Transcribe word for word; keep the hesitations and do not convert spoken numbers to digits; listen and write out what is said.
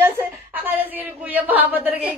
Akala siguro kuya, mahaba talaga yung